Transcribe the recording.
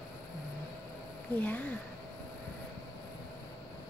Yeah.